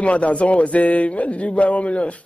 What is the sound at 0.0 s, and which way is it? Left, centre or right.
A man's voice, left.